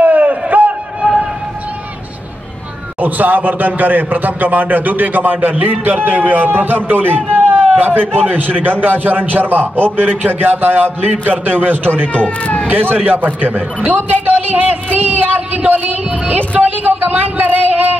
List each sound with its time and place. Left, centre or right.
0.0 s a sound: right
3.0 s a man's voice: right
12.1 s speech: left
12.6 s a man's voice: right